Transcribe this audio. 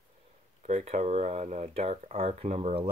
Great cover on Dark Ark number